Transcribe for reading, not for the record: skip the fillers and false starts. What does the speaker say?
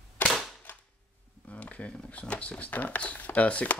Okay, next one, 6 dots. 6.